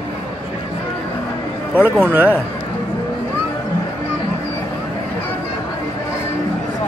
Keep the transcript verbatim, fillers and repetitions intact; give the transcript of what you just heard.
पढ़ कौन रहा है?